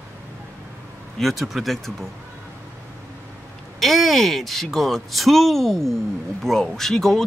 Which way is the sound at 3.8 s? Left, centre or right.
Centre.